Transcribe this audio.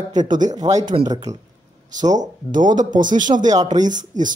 To the right ventricle. So, though the position of the arteries is